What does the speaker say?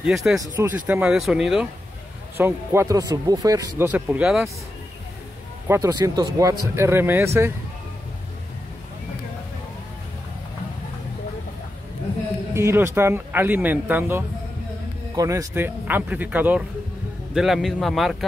Y este es su sistema de sonido. Son 4 subwoofers, 12 pulgadas, 400 watts RMS. Y lo están alimentando con este amplificador de la misma marca.